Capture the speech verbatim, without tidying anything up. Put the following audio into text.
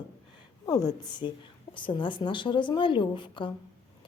Молодці! Ось у нас наша розмальовка.